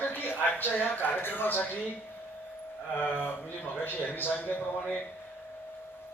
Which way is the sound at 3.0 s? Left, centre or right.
Left.